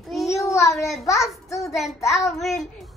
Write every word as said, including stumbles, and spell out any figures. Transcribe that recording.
You are the best student. I will.